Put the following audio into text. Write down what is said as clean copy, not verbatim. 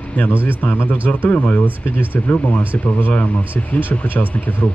Ні, ну звісно, ми тут жартуємо, велосипедистів любимо, всі поважаємо всіх інших учасників руху.